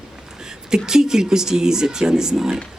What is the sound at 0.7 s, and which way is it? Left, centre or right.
Speech, right.